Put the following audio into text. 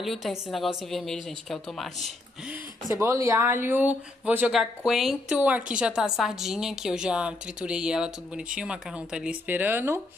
Tem esse negócio em vermelho, gente, que é o tomate. Cebola e alho. Vou jogar coentro. Aqui já tá a sardinha, que eu já triturei ela tudo bonitinho. O macarrão tá ali esperando.